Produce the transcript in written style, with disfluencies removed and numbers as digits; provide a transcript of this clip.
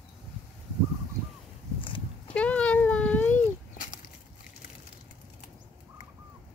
เจ้าอะไร